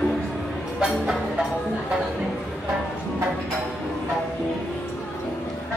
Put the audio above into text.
(no speech)